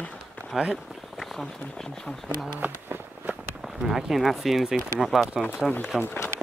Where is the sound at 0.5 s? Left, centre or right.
Centre.